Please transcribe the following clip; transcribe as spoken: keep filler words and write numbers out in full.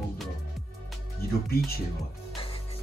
Moudro. Jdi do píči, vole.